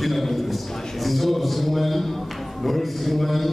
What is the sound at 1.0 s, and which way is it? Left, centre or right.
A man's voice, centre.